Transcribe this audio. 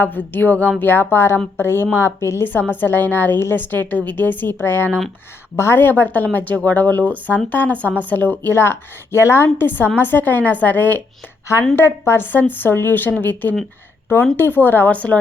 ఉద్యోగం, వ్యాపారం, ప్రేమ, పెళ్లి సమస్యలైన, రియల్ ఎస్టేట్, విదేశీ ప్రయాణం, భార్యాభర్తల మధ్య గొడవలు, సంతాన సమస్యలు, ఇలా ఎలాంటి సమస్యకైనా సరే 100% సొల్యూషన్ వితిన్ 24 అవర్స్లో.